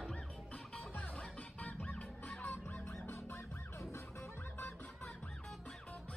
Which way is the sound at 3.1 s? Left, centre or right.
Left.